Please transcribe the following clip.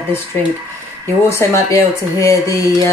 This drink. You also might be able to hear the